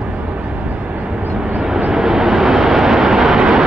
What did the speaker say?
(no speech)